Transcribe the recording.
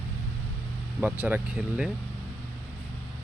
বাচ্চারা খেললে।